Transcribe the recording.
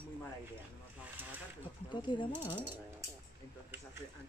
Muy mala idea, no nos vamos a matar, pero nos podemos hacer Apuntate de mà, eh? muchísimo daño. Entonces,